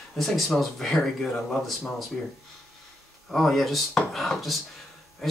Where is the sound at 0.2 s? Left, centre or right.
Centre.